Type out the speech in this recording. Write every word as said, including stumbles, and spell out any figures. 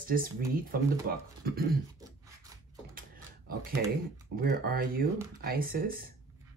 Just read from the book. Okay, where are you, Isis?